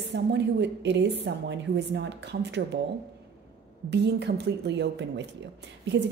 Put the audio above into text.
It is someone who is not comfortable being completely open with you. Because if